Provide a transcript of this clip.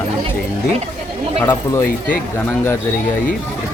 చేయండి. కడపలో అయితే ఘనంగా జరిగాయి.